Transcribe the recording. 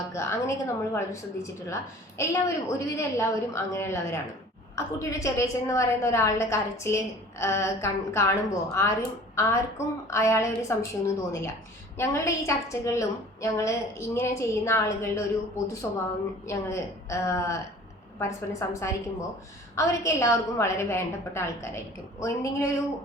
അങ്ങനെയൊക്കെ നമ്മൾ വളരെ ശ്രദ്ധിച്ചിട്ടുള്ള എല്ലാവരും, ഒരുവിധം എല്ലാവരും അങ്ങനെയുള്ളവരാണ്. ആ കുട്ടിയുടെ ചെറിയച്ഛൻ എന്ന് പറയുന്ന ഒരാളുടെ കരച്ചിൽ കാണുമ്പോൾ ആർക്കും അയാളെ ഒരു സംശയമൊന്നും തോന്നില്ല. ഞങ്ങളുടെ ഈ ചർച്ചകളിലും ഞങ്ങൾ ഇങ്ങനെ ചെയ്യുന്ന ആളുകളുടെ ഒരു പൊതു സ്വഭാവം ഞങ്ങൾ പരസ്പരം സംസാരിക്കുമ്പോൾ അവരൊക്കെ എല്ലാവർക്കും വളരെ വേണ്ടപ്പെട്ട ആൾക്കാരായിരിക്കും. എന്തെങ്കിലും ഒരു